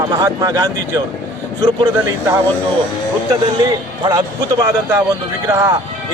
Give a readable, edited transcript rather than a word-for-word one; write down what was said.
ಮಹಾತ್ಮ ಗಾಂಧೀಜಿಯವರು. ಸುರಪುರದಲ್ಲಿ ಇಂತಹ ಒಂದು ವೃತ್ತದಲ್ಲಿ ಬಹಳ ಅದ್ಭುತವಾದಂತಹ ಒಂದು ವಿಗ್ರಹ.